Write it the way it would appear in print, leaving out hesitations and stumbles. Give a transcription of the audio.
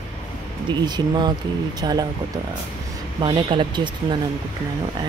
ఈ సినిమాకి చాలా కొత్త బాగానే కలెక్ట్ చేస్తుందని అనుకుంటున్నాను.